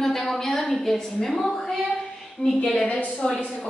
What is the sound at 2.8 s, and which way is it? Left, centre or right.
Speech, left.